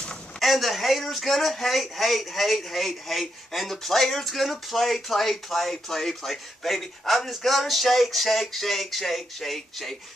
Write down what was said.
And the haters gonna hate, hate, hate, hate, hate. And the players gonna play, play, play, play, play. Baby, I'm just gonna shake, shake, shake, shake, shake, shake.